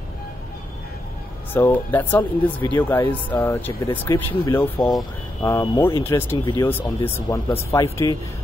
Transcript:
So that's all in this video, guys. Check the description below for more interesting videos on this OnePlus 5T.